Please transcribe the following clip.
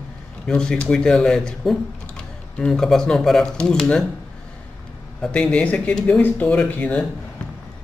De um circuito elétrico, um capacitor não, um parafuso, né? A tendência é que ele dê um estouro aqui, né?